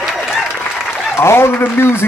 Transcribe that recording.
All of the music.